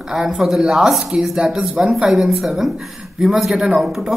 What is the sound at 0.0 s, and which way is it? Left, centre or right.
Speech, centre.